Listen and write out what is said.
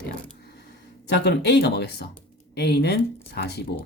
자, 그럼 A가 뭐겠어? A는 45.